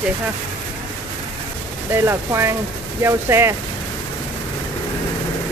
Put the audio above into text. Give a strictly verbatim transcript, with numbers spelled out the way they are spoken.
Chị ha. Đây là khoang giao xe.